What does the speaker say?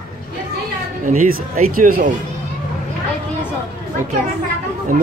And he's 8 years old. 8 years old. Okay. And